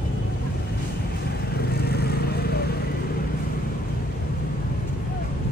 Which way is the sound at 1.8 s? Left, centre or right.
Left.